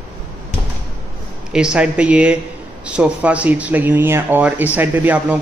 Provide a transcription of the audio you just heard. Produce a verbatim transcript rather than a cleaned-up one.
इस साइड पे ये सोफ़ा सीट्स लगी हुई हैं और इस साइड पे भी आप लोगों।